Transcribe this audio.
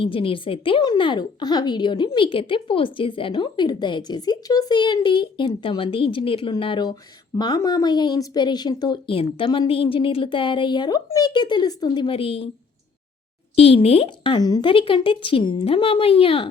Engineers అయితే ఉన్నారు. ఆ వీడియోని మీకైతే పోస్ట్ చేశాను. మీరు దయచేసి చూసేయండి. ఎంతమంది ఇంజనీర్లు ఉన్నారో, మా మామయ్య ఇన్స్పిరేషన్తో ఎంతమంది ఇంజనీర్లు తయారయ్యారో మీకే తెలుస్తుంది మరి. ఈయనే అందరికంటే చిన్న మామయ్య.